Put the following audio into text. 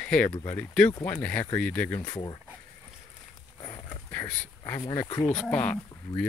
Hey everybody, Duke, what in the heck are you digging for? I want a cool spot. Really?